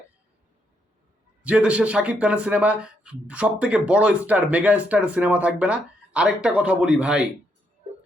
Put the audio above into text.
যে দেশে শাকিব খানের সিনেমা সব থেকে বড় স্টার, মেগা স্টারের সিনেমা থাকবে না। আরেকটা কথা বলি ভাই।